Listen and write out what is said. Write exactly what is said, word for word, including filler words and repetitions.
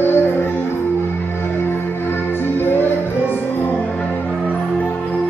Tu es présent.